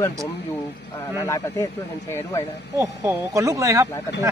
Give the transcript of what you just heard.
พื่อนผมอยู่หลายๆประเทศช่วยกันแชร์ด้วยนะ โอ้โหขนลุกเลยครับ หลายประเทศ